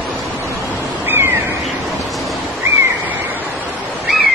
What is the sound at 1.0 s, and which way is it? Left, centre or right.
Crow, right.